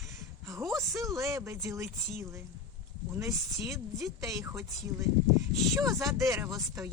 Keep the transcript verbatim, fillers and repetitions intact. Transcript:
Гуси лебеді летіли, унести дітей хотіли. Що за дерево стояло?